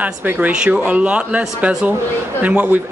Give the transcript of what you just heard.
Aspect ratio, a lot less bezel than what we've